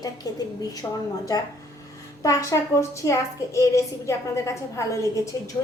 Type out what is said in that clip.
এটা খেতে ভীষণ মজা। তো আশা করছি আজকে এই রেসিপিটি আপনাদের কাছে ভালো লেগেছে।